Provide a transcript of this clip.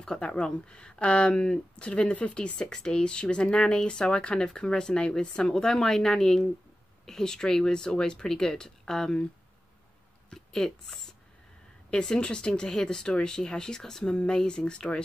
Got that wrong. Sort of in the 50s, 60s, she was a nanny, so I kind of can resonate with some, although my nannying history was always pretty good. It's interesting to hear the stories she has. She's got some amazing stories.